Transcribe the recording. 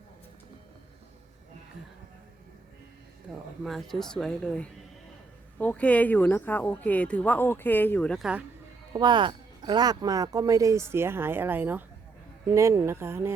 ต่อออกมาสวยๆเลย โอเคอยู่นะคะ โอเค ถือว่าโอเคอยู่นะคะ เพราะว่ารากมาก็ไม่ได้เสียหายอะไรเนาะ แน่นนะคะแน่น